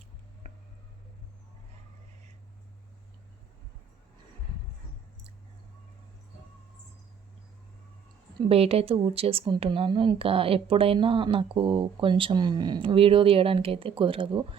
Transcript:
బయట అయితే ఊడ్చేసుకుంటున్నాను. ఇంకా ఎప్పుడైనా నాకు కొంచెం వీడియో తీయడానికి అయితే కుదరదు.